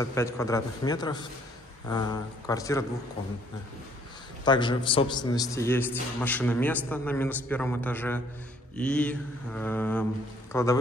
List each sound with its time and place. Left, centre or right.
0.0 s a man's voice: centre
4.5 s a man's voice: centre